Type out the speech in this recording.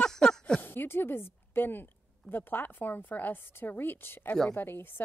YouTube has been the platform for us to reach everybody.